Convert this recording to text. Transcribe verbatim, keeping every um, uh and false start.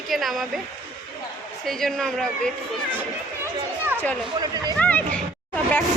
কে নামাবে, সেই জন্য আমরা ওয়েট করছি। চলো, ব্যাগ।